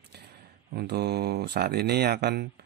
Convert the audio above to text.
Untuk saat ini akan